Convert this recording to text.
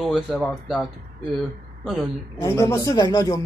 Jól összevágták, nagyon jó. Engem a szöveg nagyon.